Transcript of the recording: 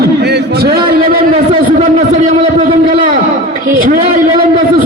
Shreya 11 versus super nursery আমাদের প্রথম খেলা। শ্রেয়া 11 ভার্সেস।